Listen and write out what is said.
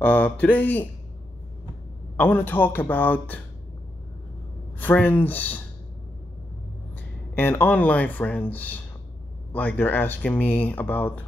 Today, I want to talk about friends and online friends. Like they're asking me about